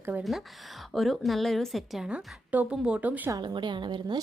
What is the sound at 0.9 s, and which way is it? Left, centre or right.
A woman's voice, centre.